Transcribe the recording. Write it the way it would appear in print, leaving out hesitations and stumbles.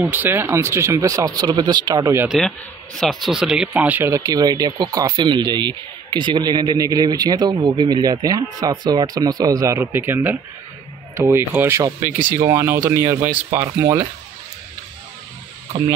Suits हैं unstitch पे 700 रुपये से स्टार्ट हो जाते हैं। 700 से लेके 5000 तक की वैरायटी आपको काफ़ी मिल जाएगी। किसी को लेने देने के लिए भी चाहिए तो वो भी मिल जाते हैं 700, 800, 900, 1000 रुपये के अंदर। तो एक और शॉप पे किसी को आना हो तो near by spark mall है, कमला।